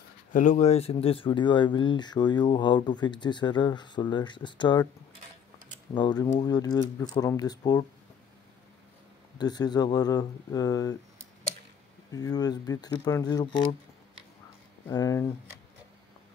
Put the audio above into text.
Hello guys, in this video I will show you how to fix this error. So let's start. Now remove your USB from this port. This is our USB 3.0 port, and